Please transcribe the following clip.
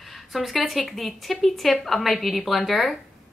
So I'm just gonna take the tippy tip of my Beautyblender.